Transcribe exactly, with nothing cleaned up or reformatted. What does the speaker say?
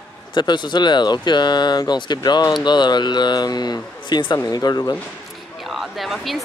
Til pause så leder dere ganske bra. Da er det vel um, fin stemning i garderoben? Ja, det var fin.